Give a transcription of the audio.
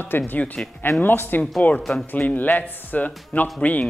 A duty. And most importantly, let's not bring